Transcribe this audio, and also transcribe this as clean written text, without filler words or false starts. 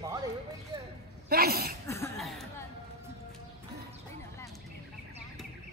Bỏ đi mới biết chứ.